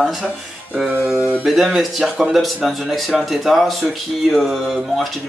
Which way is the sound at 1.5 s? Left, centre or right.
Centre.